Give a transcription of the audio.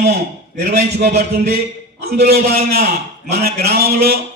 నిర్వహించుకోబడుతుంది. అందులో భాగంగా మన గ్రామంలో.